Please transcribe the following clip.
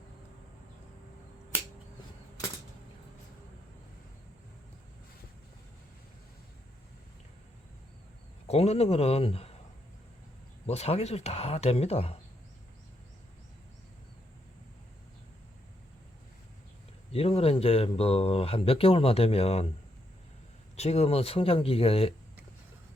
공 넣는 거는 뭐 사계절 다 됩니다. 이런 거는 이제 뭐 한 몇 개월만 되면, 지금은 성장기가.